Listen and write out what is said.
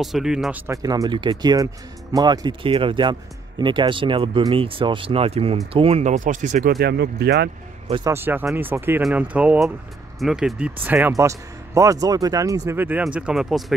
Së ly, nashta kena me ly ke kerën, ma klit kerëve djem, i ne ka eshin edhe BMX se është nalt i mund tun, dhe më thosh ti se gëtë jam nuk bjan, po që tash ja ka nis o kerën janë të orë, nuk e di pse janë bash zojë këtë janë nis në vetë jam gjithë ka me pos.